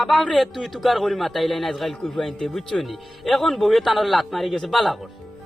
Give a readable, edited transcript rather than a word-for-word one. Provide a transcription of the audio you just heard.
বাপরে তুই তুকার করি মাতাইলাইন আইজকাইলকুর ফুয়াইন্তে, বুঝছো নি? এখন বউয়ে তানরে লাত মারি গেছে, বালা করছে।